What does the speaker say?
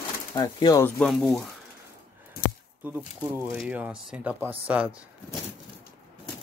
Aqui, ó, os bambu. Tudo cru aí, ó, sem tá passado.